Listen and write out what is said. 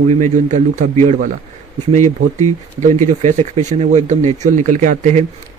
Movie में जो इनका लुक था बियर्ड वाला, उसमें ये बहुत ही मतलब इनके जो फेस एक्सप्रेशन है वो एकदम नेचुरल निकल के आते हैं।